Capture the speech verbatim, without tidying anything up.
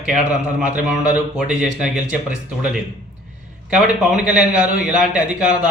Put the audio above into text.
Cadre అంత మాత్రమే ఉండరు, పోటీ చేసినా గెలిచే పరిస్థితి కూడా లేదు. కాబట్టి పవన్ కళ్యాణ్ గారు ఇలాంటి అధికార.